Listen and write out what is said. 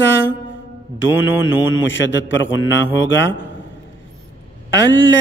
दोनों नून मुशद्दद पर गुन्ना होगा।